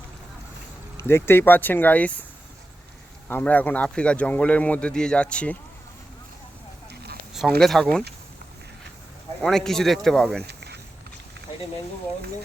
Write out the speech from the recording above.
দেখতেই পাচ্ছেন গাইস, আমরা এখন আফ্রিকার জঙ্গলের মধ্যে দিয়ে যাচ্ছি। সঙ্গে থাকুন, অনেক কিছু দেখতে পাবেন।